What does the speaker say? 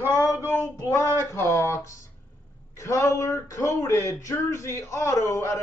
Chicago Blackhawks color-coded jersey auto out